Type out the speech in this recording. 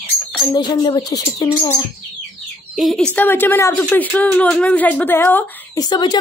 अंडे शंडे बच्चे शच्चे नहीं आया। इसका बच्चा मैंने आपको पिछले व्लॉग में भी शायद बताया हो, इसका बच्चा।